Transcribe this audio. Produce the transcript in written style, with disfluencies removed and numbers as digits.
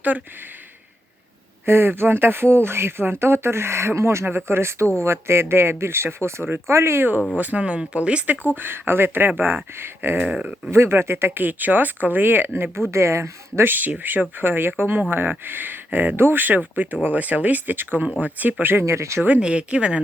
Плантафол і плантатор можна використовувати, де більше фосфору і калію, в основному по листику, але треба вибрати такий час, коли не буде дощів, щоб якомога довше впитувалося листячком ці поживні речовини, які ви.